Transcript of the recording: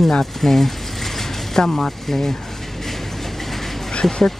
Мятные, томатные. 60.